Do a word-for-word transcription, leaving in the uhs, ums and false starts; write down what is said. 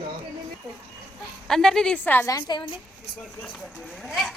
అందరినీ తీస్తా, దాంట్లో ఏముంది?